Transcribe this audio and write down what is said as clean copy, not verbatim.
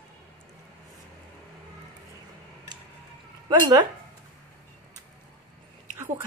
Wes nggih. Aku.